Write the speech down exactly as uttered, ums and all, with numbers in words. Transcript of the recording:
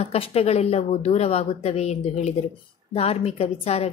ಕಷ್ಟಗಳೆಲ್ಲವೂ ದೂರವಾಗುತ್ತವೆ ಎಂದು ಹೇಳಿದರು. ಧಾರ್ಮಿಕ ವಿಚಾರ.